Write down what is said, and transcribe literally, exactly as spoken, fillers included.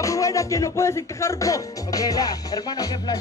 Muy buena que no puedes encajar vos. Ok, la, hermano, qué flash.